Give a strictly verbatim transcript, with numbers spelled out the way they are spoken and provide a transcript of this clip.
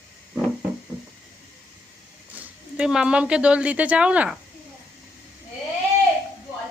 তুমি মাম্মামকে দোল দিতে চাও না?